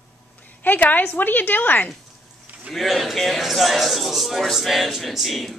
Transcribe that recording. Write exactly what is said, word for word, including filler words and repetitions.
Hey guys, what are you doing? We are the Camas High School Sports Management Team.